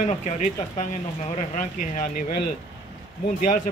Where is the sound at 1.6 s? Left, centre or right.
Left.